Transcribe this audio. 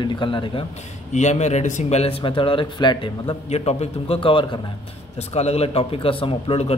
निकालना रहेगा। EMA reducing balance method और एक फ्लैट है, मतलब ये टॉपिक तुमको कवर करना है। इसका अलग अलग टॉपिक का सम अपलोड कर।